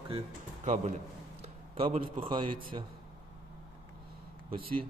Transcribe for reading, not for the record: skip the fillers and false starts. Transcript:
Кабеля. Кабель впихається в оці.